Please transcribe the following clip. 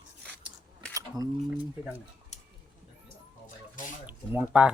อืม ม่วงปลา